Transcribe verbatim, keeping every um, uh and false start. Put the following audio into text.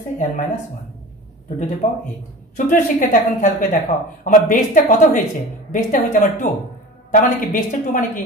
N minus one two to the power eight. সুপ্রিয় শিক্ষার্থী, এখন খেয়াল করে দেখো আমার বেসটা কত হয়েছে। বেসটা হয়েছে আমার টু। তার মানে কি বেসটা টু মানে কি?